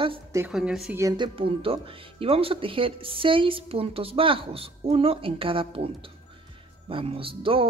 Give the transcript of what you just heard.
Tejo en el siguiente punto y vamos a tejer 6 puntos bajos, uno en cada punto. Vamos 2.